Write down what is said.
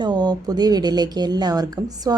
Hello, പുതിയ വീഡിയോയിലേക്ക് എല്ലാവർക്കും സ്വാഗതം.